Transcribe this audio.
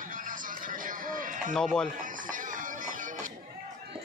No ball.